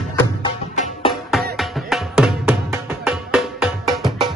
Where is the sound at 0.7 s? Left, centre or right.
Left.